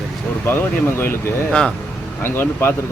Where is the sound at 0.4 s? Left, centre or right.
Left.